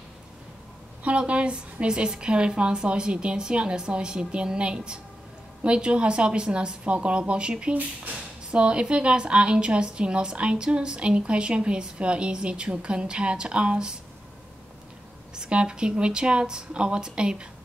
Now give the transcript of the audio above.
Hello guys, this is Carrie from Soisci and Soisci.net. We do wholesale business for global shipping. So if you guys are interested in those items, any question, please feel easy to contact us. Skype, Kik, WeChat, or WhatsApp.